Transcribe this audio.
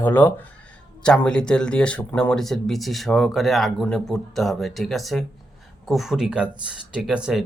হলো চামেলি তেল দিয়ে শুকনা মরিচের বিচি সহকারে আগুনে পুড়তে হবে, ঠিক আছে? কুফুরি কাজ, ঠিক আছে?